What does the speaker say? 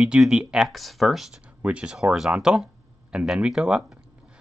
We do the X first, which is horizontal, and then we go up.